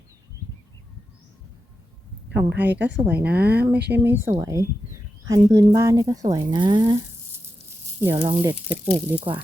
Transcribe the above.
ของไทยก็สวยนะ ไม่ใช่ไม่สวย พันธุ์พื้นบ้านนี่ก็สวยนะ เดี๋ยวลองเด็ดไปปลูกดีกว่า